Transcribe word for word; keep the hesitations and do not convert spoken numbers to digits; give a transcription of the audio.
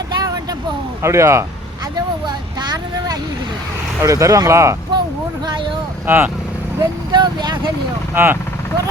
தான் அவன்கிட்ட போவோம். அப்படியா? அதை தாரதை வாங்கிக்கிடு. அப்படியா, தருவாங்களா? இப்போ ஊறுகாயோ ஆ வெந்தோ வேகலையோ. ஆ.